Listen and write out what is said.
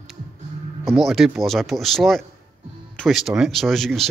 And what I did was I put a slight twist on it, so as you can see